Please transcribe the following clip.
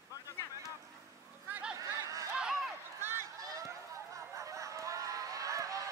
Bang, jangan sampai.